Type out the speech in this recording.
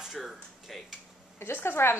After cake. Just because we're having